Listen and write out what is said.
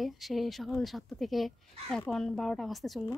সেই সকাল 7টা থেকে এখন 12টা বাজতে চললো।